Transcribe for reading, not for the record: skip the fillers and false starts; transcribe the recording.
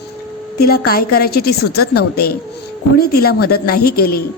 तिला काय करायचे ते सुचत नव्हते. कोणी तिला मदत नाही केली.